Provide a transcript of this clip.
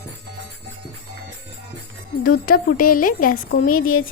দুধটা ফুটে এলে গ্যাস কমিয়ে দিয়েছি।